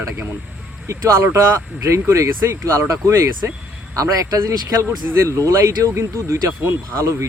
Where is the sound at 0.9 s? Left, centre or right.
Right.